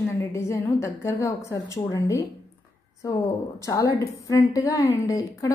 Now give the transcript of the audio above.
అండి డిజైను దగ్గరగా ఒకసారి చూడండి. సో చాలా డిఫరెంట్గా అండ్ ఇక్కడ.